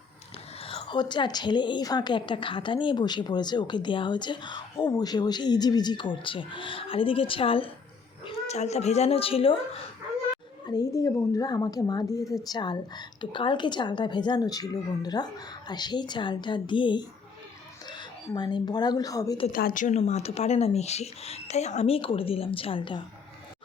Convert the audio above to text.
হচ্ছে। আর ছেলে এই ফাঁকে একটা খাতা নিয়ে বসে পড়েছে, ওকে দেওয়া হয়েছে, ও বসে বসে ইজিবিজি করছে। আর এদিকে চালটা ভেজানো ছিল। আর এইদিকে বন্ধুরা আমাকে মা দিয়েছে চাল, তো কালকে চালটা ভেজানো ছিল বন্ধুরা, আর সেই চালটা দিয়েই মানে বড়াগুলো হবে, তো তার জন্য মা তো পারে না মিক্সি, তাই আমিই করে দিলাম চালটা।